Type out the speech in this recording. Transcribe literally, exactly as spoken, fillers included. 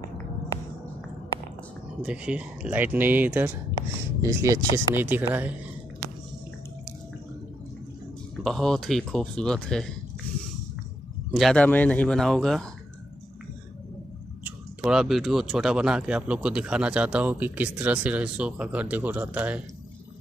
देखिए लाइट नहीं है इधर, इसलिए अच्छे से नहीं दिख रहा है। बहुत ही खूबसूरत है। ज़्यादा मैं नहीं बनाऊंगा, थोड़ा वीडियो छोटा बना के आप लोग को दिखाना चाहता हूँ कि किस तरह से रईसों का घर देखो रहता है।